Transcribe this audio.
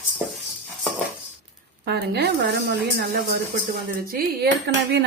பாருங்க, வரமல்லியும் நல்லா வறுபட்டு வந்துடுச்சு. ஏற்கனவே